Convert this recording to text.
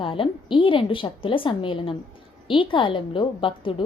కాలం ఈ రెండు శక్తుల సమ్మేళనం. ఈ కాలంలో భక్తుడు.